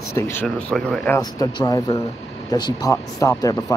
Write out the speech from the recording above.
Station, so I gotta ask the driver, does she stop there before?